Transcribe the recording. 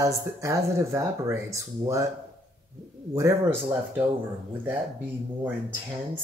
As it evaporates, whatever is left over, would that be more intense?